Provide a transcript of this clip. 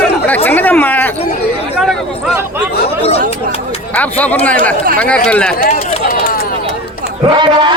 చిన్నదమ్మా. Top super నాయన, బంగారు తల్లి.